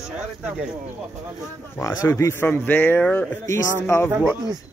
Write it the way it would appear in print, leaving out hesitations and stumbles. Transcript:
Wow, so it'd be from there, east of what? From the east.